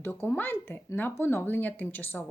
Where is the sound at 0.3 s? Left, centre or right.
Left.